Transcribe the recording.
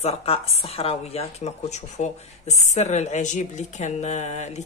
الزرقاء الصحراوية كما كنتوا تشوفوا، السر العجيب اللي.